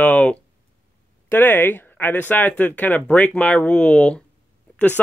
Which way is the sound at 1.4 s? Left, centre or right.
Left.